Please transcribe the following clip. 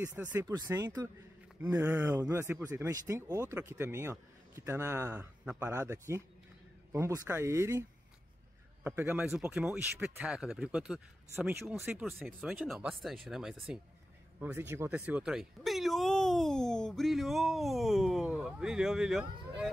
Está 100%. Não, não é 100%. Mas a gente tem outro aqui também, ó, que tá na parada aqui. Vamos buscar ele pra pegar mais um Pokémon espetáculo. Por enquanto, somente um 100%. Somente não, bastante, né? Mas assim, vamos ver se a gente encontra esse outro aí. Brilhou! Brilhou! Brilhou, brilhou.